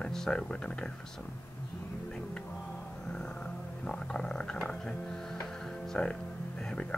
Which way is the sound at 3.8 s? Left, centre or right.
Centre.